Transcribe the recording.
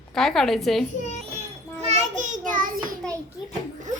काय काढायचंय?